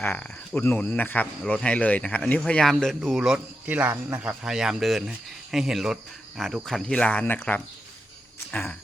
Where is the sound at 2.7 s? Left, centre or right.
Centre.